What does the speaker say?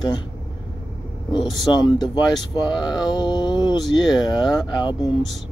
A little something, device files, yeah, albums.